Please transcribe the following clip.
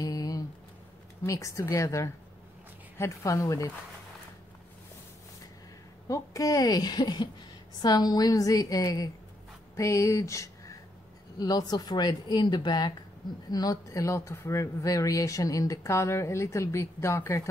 mixed together. Had fun with it. Okay, some Whimzee page, lots of red in the back, not a lot of variation in the color, a little bit darker.